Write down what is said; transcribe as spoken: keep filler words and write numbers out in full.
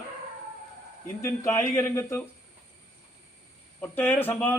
Indian കായിക രംഗത്ത് ഒട്ടേറെ സംഭാവന.